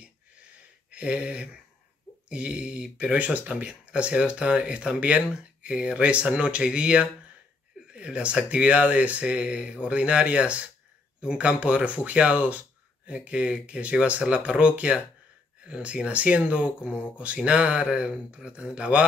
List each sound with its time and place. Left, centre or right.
0.9 s speech: right